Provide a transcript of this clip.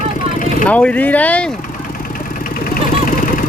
เอาดีๆได้